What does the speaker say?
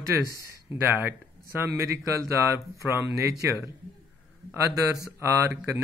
Notice that some miracles are from nature, others are connected.